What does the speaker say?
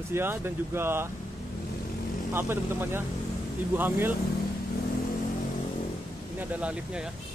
Lansia dan juga apa teman-teman ya, ibu hamil. Ini adalah liftnya ya.